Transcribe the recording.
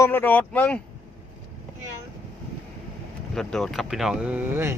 มรถโดดมึง รถโดดครับพี่น้องเอ้ย